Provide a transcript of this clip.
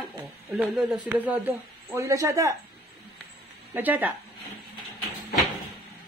Oh, ala, ala, ala, si Lazada. Oh, Lazada. Lazada.